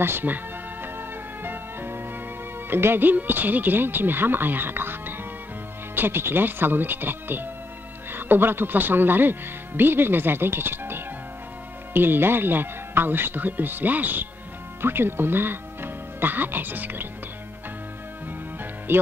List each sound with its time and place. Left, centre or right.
0.0 s speech: right
0.9 s music: right
2.7 s speech: right
18.9 s speech: right